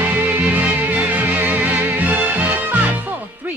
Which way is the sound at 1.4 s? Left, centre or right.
Right.